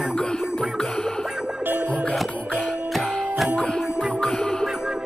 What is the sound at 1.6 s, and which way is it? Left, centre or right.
Music, right.